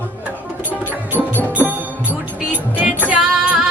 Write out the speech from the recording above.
ফুটিতে।